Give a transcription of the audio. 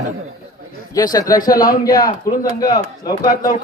घे क्षेत्ररक्षण लावून घ्या. कुठून संघ लवकरात लवकर.